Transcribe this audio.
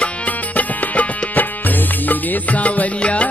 ओ जी रे सांवरिया।